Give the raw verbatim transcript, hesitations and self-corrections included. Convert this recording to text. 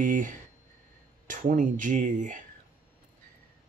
twenty G.